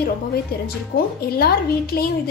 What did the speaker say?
ரொம்பவே தெரிஞ்சிருக்கும். எல்லார் வீட்லேயும் இது.